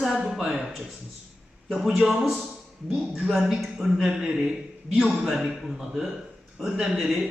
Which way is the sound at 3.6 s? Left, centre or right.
Centre.